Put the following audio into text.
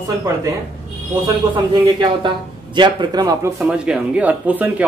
पोषण पढ़ते हैं, पोषण को समझेंगे क्या होता है। जैव प्रक्रम आप लोग समझ गए होंगे, और पोषण क्या।